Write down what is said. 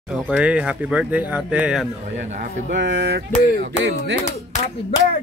Okay, happy birthday, ate. Ayan, oh, ayan, happy birthday. Okay, next. Happy birthday.